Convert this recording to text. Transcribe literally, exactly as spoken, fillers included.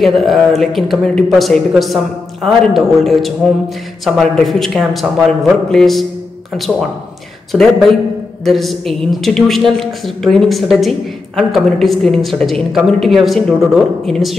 Uh, like in community per se, because some are in the old age home, some are in refuge camp, some are in workplace, and so on. So thereby there is a institutional screening strategy and community screening strategy. In community we have seen door to door. In institution